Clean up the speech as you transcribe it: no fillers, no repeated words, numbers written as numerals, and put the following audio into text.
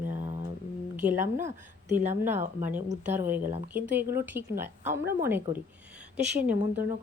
গেলাম না, দিলাম না, মানে উদ্ধার হয়ে গেলাম। কিন্তু এগুলো ঠিক নয়। আমরা মনে করি যে সে নেমন্তন্ন।